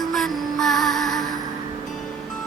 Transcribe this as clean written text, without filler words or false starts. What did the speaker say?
มันมา